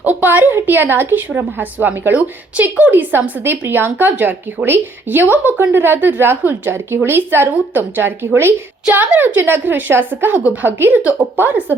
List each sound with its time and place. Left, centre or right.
0.0 s a woman's voice: right